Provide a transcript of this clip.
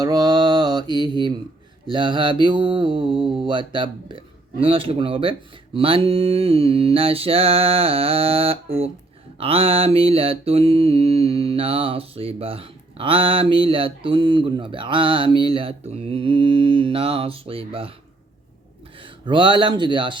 ওয়ারাইহিম লাহাবিউ ওয়া তাব। নুন আসলে গুণ হবে। মান নাশাউ আমিলাতুন নাসিবাহ, আমিলাতুন গুণ হবে, আমিলাতুন নাসিবাহ। র আলাম যদি আসে।